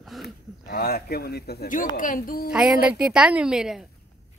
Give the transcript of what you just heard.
Ah, qué bonito se ve. You can do. Ahí anda el Titanic, mire.